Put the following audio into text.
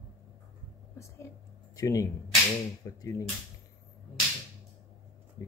What's that? Tuning. Oh, for tuning. You